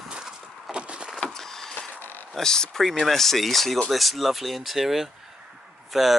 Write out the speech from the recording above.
This is the Premium SE, so you've got this lovely interior. Very